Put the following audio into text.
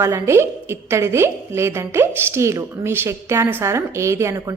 ఇత్తడిది లేదంటే స్టీలు, మీ శక్తి అనుసారం ఏది అనుకుంటే.